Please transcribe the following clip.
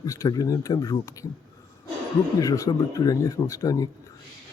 Ustawionym tam żłobkiem. Również osoby, które nie są w stanie.